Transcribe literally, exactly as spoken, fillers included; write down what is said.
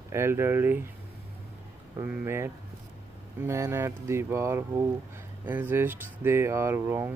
Elderly man at the bar who insists they are wrong.